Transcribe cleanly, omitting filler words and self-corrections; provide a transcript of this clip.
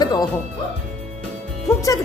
도. 북채도.